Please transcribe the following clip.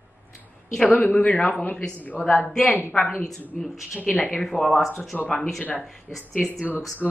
If you're going to be moving around from one place to the other, then you probably need to, you know, check in like every 4 hours, touch up and make sure that your face still looks good.